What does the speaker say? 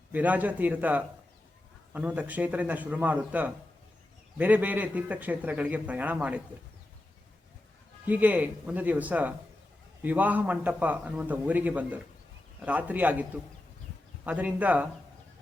ವಿರಾಜ ತೀರ್ಥ ಅನ್ನುವಂಥ ಕ್ಷೇತ್ರದಿಂದ ಶುರು ಮಾಡುತ್ತಾ ಬೇರೆ ಬೇರೆ ತೀರ್ಥಕ್ಷೇತ್ರಗಳಿಗೆ ಪ್ರಯಾಣ ಮಾಡಿದ್ದರು. ಹೀಗೆ ಒಂದು ದಿವಸ ವಿವಾಹ ಮಂಟಪ ಅನ್ನುವಂಥ ಊರಿಗೆ ಬಂದರು. ರಾತ್ರಿಯಾಗಿತ್ತು. ಅದರಿಂದ.